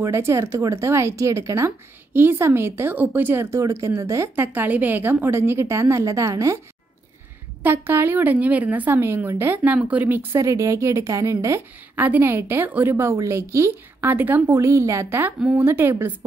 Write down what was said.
കൂടെ ചേർത്ത് കൊടുത്ത് വഴറ്റിയെടുക്കണം. ഈ സമയത്ത് ഉപ്പ് ചേർത്ത് കൊടുക്കുന്നത് തക്കാളി വേഗം ഉടഞ്ഞു കിട്ടാൻ നല്ലതാണ്. തക്കാളി ഉടഞ്ഞു വരുന്ന സമയം കൊണ്ട് നമുക്കൊരു മിക്സർ റെഡിയാക്കി എടുക്കാനുണ്ട്. അതിനായിട്ട് ഒരു ബൗളിലേക്ക് അധികം പുളിയില്ലാത്ത 3 ടേബിൾ സ്പൂൺ